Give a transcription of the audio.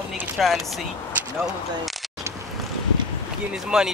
Nigga trying to see. Nose ain't getting his money.